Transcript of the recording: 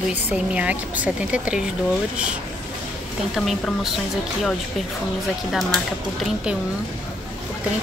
Do Issey Miyake por 73 dólares. Tem também promoções aqui, ó, de perfumes aqui da marca por 31, por